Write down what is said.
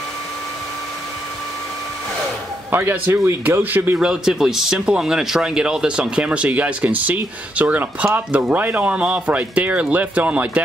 Alright guys, here we go. Should be relatively simple. I'm going to try and get all this on camera so you guys can see. So we're going to pop the right arm off right there, left arm like that.